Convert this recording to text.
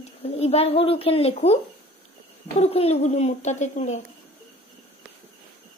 এইবাৰ সৰুখন লেখো, সৰুখন লিখো মোৰ তাতে তোলে।